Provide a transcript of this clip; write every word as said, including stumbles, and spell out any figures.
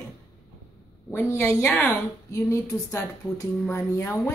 When you're young, you need to start putting money away.